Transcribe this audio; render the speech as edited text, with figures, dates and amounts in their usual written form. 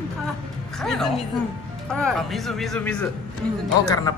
辛いの？水。辛い。あ、水水水。 Oh, karena.